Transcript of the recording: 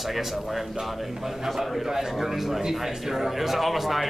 I guess I landed on it. It was like 90, it was almost 90.